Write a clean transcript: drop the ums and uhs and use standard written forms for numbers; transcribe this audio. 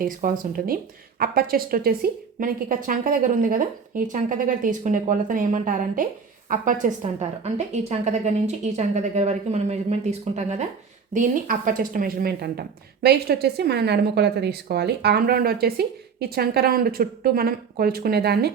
తీసుకోవాల్సి ఉంటుంది. Upper chest వచ్చేసి మనకి ఇక్కడ చంక దగ్గర ఉంది కదా, ఈ చంక దగ్గర తీసుకునే కొలతను ఏమంటారంటే అప్పర్ చెస్ట్ అంటారు. అంటే ఈ చంక దగ్గర నుంచి ఈ చంక దగ్గర వరకు మనం మెజర్మెంట్ తీసుకుంటాం కదా, దీన్ని upper chest measurement అంటాం. వెయిస్ట్ వచ్చేసి మన నడుము కొలత తీసుకోవాలి. ఆర్మ్ రౌండ్ వచ్చేసి ఈ చంక రౌండ్ చుట్టూ మనం కొలుచుకునే దాన్ని.